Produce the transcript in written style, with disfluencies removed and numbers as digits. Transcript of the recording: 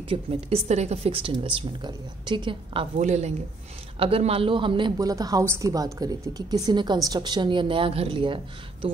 Equipment, इस तरह का फिक्स्ड इन्वेस्टमेंट कर लिया, ठीक है, आप वो ले लेंगे। अगर मान लो हमने बोला था हाउस की बात करी थी कि किसी ने कंस्ट्रक्शन या नया घर लिया है तो।